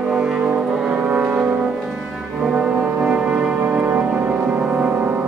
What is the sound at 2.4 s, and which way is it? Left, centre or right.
Music, centre.